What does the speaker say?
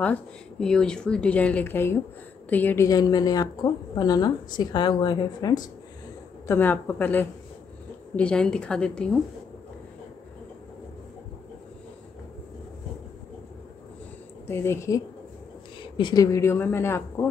खास useful design लेके आई हूँ। तो ये डिज़ाइन मैंने आपको बनाना सिखाया हुआ है फ्रेंड्स। तो मैं आपको पहले डिज़ाइन दिखा देती हूँ। तो ये देखिए, पिछली वीडियो में मैंने आपको